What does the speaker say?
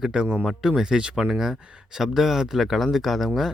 கிட்டவங்க மட்டும் மெசேஜ் பண்ணுங்கள். சப்தயாகத்தில் கலந்துக்காதவங்க.